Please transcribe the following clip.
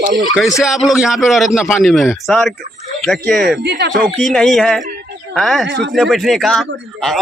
कैसे आप लोग यहाँ पे रह रहे इतना पानी में? सर देखिए, चौकी नहीं है, सुतने बैठने का।